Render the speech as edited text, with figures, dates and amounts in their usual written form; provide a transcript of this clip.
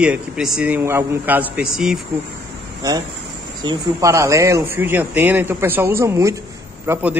Que precisa em algum caso específico, né? Seja um fio paralelo, um fio de antena, então o pessoal usa muito para poder